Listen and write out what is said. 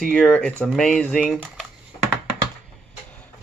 Here, it's amazing.